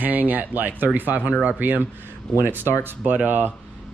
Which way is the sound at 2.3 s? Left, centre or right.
Right.